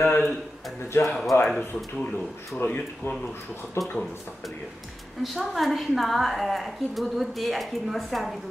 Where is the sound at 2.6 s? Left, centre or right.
Left.